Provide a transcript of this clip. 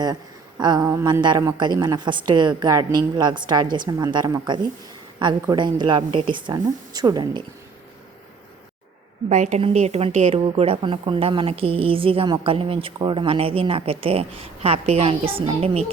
మందార మొక్కది, మన first gardening vlog start చేసిన మందార మొక్కది, అవి కూడా ఇందులో అప్డేట్ ఇస్తాను, చూడండి. బయట నుండి ఎటువంటి ఎరువు కూడా కొనకుండా మనకి ఈజీగా మొక్కల్ని పెంచుకోవడం అనేది నాకైతే హ్యాపీగా అనిపిస్తుందండి. మీకు.